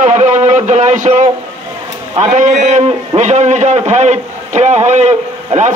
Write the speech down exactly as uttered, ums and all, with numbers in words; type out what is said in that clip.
ভাৱে অনুৰোধ জনাইছো, আটাইয়ে যেন নিজৰ নিজৰ ঠাইত থিয় হৈ।